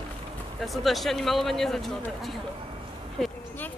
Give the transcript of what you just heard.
Ja som to ešte ani malovať nezačala, tak ticho.